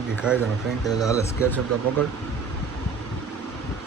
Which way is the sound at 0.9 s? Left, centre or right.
Centre.